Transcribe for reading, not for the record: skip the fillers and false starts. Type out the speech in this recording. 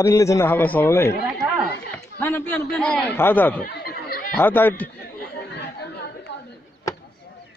ମାରିଲେ ସିନା ହବ ସବୁବେଳେ। ଥାଉ ଥାଉ ଥାଉ ଥାଉ।